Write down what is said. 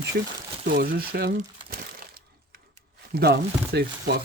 Тоже шен. Да, цей пахне.